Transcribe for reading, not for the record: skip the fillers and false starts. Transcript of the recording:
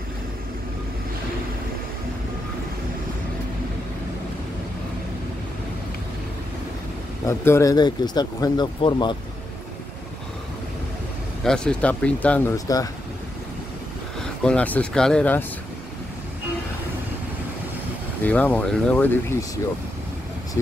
La torre D que está cogiendo forma, ya se está pintando, está con las escaleras. Y vamos, el nuevo edificio.